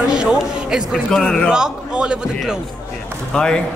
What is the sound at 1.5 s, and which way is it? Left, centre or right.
Speech, centre.